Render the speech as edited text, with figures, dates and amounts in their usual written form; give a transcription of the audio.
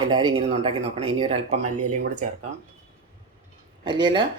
എല്ലാവരും ഇങ്ങനെ ഒന്ന് ഉണ്ടാക്കി നോക്കണം. ഇനി ഒരല്പം മല്ലിയിലയും കൂടെ ചേർക്കാം. മല്ലിയില.